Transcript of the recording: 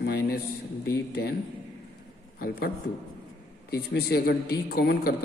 Minus d tan alpha two. तो इसमें से अगर डी कॉमन करता।